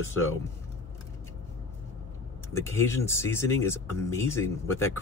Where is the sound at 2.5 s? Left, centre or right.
Centre.